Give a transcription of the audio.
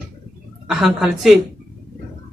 Ahang khalchi.